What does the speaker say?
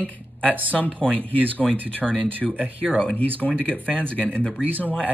At some point, he is going to turn into a hero and he's going to get fans again. And the reason why I